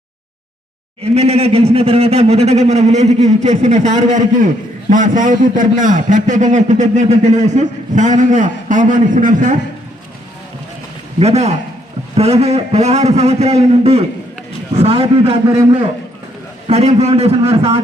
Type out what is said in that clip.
ఎమ్మెల్యేగా గెలిచిన తర్వాత మొదటగా మన విలేజ్ కి ఇచ్చేస్తున్న సార్ గారికి మా సాహితీ తరఫున ప్రత్యేకంగా కృతజ్ఞతలు తెలియజేసి సాధారణంగా ఆహ్వానిస్తున్నాం సార్. గత 16 సంవత్సరాల నుండి సాహితీ ఆధ్వర్యంలో కడియం ఫౌండేషన్ వారి.